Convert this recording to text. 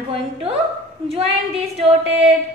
Going to join this dotted.